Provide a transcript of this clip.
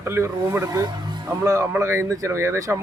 ഹോട്ടലിൽ റൂം എടുത്ത് നമ്മളെ കയ്യിൽ നിന്ന് ചിലവ് ഏകദേശം.